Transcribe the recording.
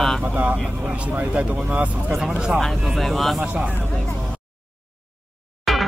また応援してまいりたいと思います。お疲れ様でした。ありがとうございました。